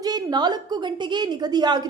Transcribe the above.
4 ಗಂಟೆಗೆ ನಿಗದಿಯಾಗಿರುವ.